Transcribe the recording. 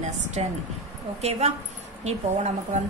10. ஓகேவா? இப்போ நமக்கு வந்து